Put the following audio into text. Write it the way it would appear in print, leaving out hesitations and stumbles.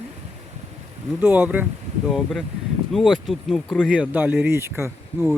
Ну добре, добре. Ну ось тут навкруги далі річка. Ну,